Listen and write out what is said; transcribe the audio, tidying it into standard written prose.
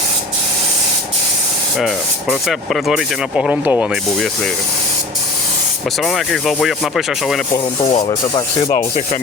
Прицеп предварительно погрунтований був, якщо. Бо все одно якийсь долбойоб напише, що ви не погрунтували. Це так завжди у цих.